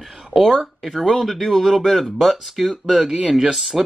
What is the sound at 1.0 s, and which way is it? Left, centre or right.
Speech, centre.